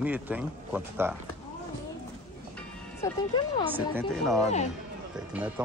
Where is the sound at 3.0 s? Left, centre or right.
Centre.